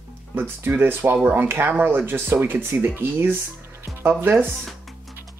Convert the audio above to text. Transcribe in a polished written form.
Let's do this while we're on camera, just so we could see the ease of this.